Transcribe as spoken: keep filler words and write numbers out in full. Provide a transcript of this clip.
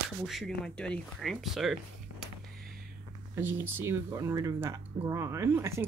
Troubleshooting my dirty cream. So as you can see, we've gotten rid of that grime. I think.